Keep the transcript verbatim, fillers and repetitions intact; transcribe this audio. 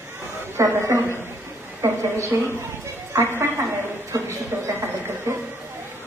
च्या प्रसंगी त्यांच्याविषयी आठवण सांगणारी एक छोटीशी कविता सादर करते.